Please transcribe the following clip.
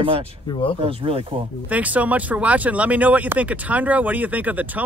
Much. You're welcome. That was really cool. Thanks so much for watching. Let me know what you think of Tundra. What do you think of the Tone?